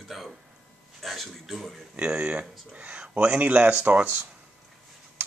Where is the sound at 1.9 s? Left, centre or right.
Right.